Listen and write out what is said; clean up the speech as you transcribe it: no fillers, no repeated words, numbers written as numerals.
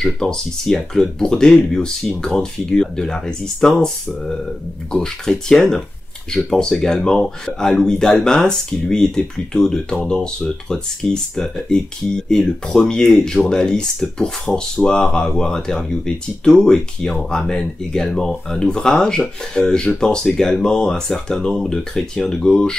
Je pense ici à Claude Bourdet, lui aussi une grande figure de la résistance, gauche chrétienne. Je pense également à Louis Dalmas, qui lui était plutôt de tendance trotskiste et qui est le premier journaliste pour François à avoir interviewé Tito et qui en ramène également un ouvrage. Je pense également à un certain nombre de chrétiens de gauche.